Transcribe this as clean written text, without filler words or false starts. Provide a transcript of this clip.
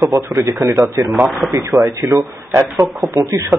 বছরে যেখানে রাজ্যের মাথা পিছু আয় ছিল 1,25,000।